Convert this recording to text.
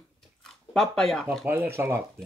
Papaya. Papaya salaatti.